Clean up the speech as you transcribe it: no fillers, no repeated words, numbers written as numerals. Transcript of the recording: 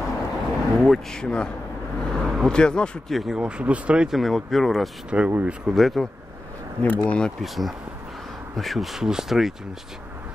Вотчина. Вот я знал, что техникум, а судостроительный, вот первый раз читаю вывеску. До этого не было написано насчет судостроительности.